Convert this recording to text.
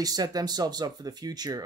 Set themselves up for the future.